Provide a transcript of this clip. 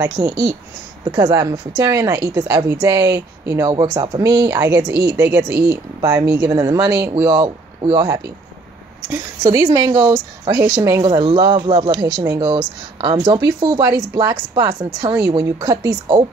I can't eat. Because I'm a fruitarian, I eat this every day. You know, it works out for me. I get to eat, they get to eat by me giving them the money. We all happy. So these mangoes are Haitian mangoes. I love, love, love Haitian mangoes. Don't be fooled by these black spots. I'm telling you, when you cut these open,